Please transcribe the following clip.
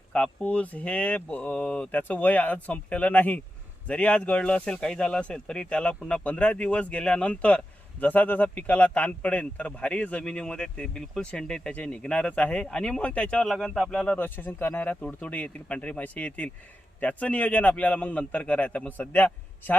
कापूस हे त्याचं वय आज संपलेलं नाही. जरी आज गळलं असेल, काही झालं असेल, तरी त्याला पुन्हा 15 दिवस गेल्यानंतर जसा जसा पिकाला ताण पडेल तर भारी जमिनीमध्ये ते बिलकुल शेंडे त्याचे निघणारच आहे. आणि मग त्याच्यावर लागून तर आपल्याला रसशोषण करणाऱ्या तुडतुडे येतील, पांढरी माशी येतील, त्याचं नियोजन आपल्याला मग नंतर करायचं. पण सध्या.